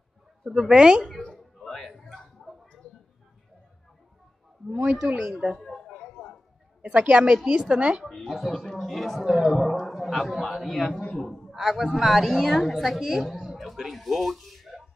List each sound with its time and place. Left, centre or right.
0.5 s speech: centre
1.3 s a sound: centre
4.6 s a woman's voice: right
5.3 s speech: centre
5.6 s a sound: centre
6.8 s a woman's voice: right
8.0 s a man's voice: centre